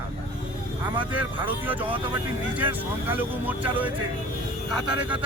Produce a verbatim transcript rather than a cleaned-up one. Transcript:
আমাদের ভারতীয় জনতা পার্টির নিজের সংখ্যালঘু মোর্চা রয়েছে, কাতারে কাতারে।